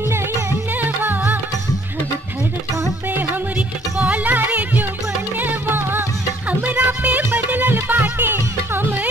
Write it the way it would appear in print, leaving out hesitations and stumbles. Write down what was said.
नयनवा, थर थर कांपे हमरी बाला रे जो बनवा, हमरा पे बदलल बाटे। हम।